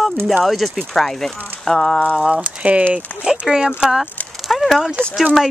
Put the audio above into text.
No, it'd just be private. Oh, hey. Hey, Grandpa. I don't know, I'm just doing my